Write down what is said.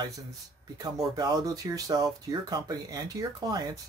Become more valuable to yourself, to your company, and to your clients.